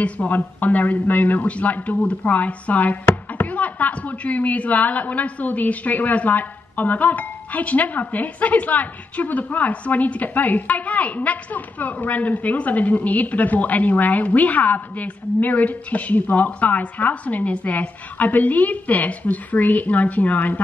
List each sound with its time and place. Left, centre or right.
0.0 s speech: left